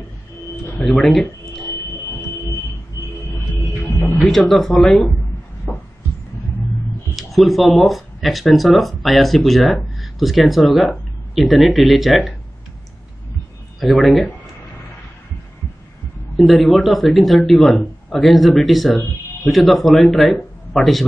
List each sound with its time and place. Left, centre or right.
0.8 s a sound: centre
2.9 s music: left
4.3 s a man's voice: centre
5.7 s heart murmur: centre
7.2 s a man's voice: centre
13.7 s a man's voice: centre
16.3 s a man's voice: centre